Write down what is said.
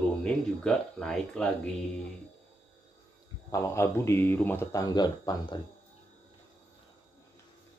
Turunin juga naik lagi. Kalau abu di rumah tetangga depan tadi.